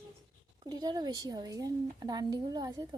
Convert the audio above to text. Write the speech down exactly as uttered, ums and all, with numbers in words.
কুড়িটারও বেশি হবে, এখানে ডান্ডিগুলো আছে তো।